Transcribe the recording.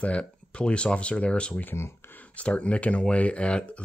That police officer there so we can start nicking away at